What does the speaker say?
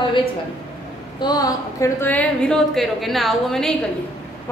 વેચવાની. તો ખેડૂતોએ વિરોધ કર્યો કે ના, આવું અમે નહીં કરીએ.